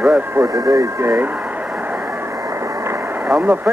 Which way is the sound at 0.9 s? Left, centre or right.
Right.